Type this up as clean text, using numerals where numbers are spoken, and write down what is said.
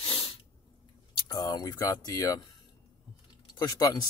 We've got the push button.